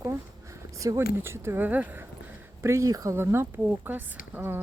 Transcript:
Сьогодні четвер. Приїхала на показ.